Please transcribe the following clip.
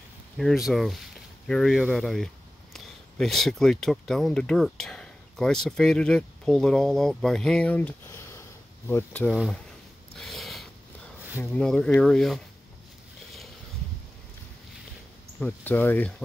Here's a area that I basically took down to dirt, glyphosated it, pulled it all out by hand. But another area. But I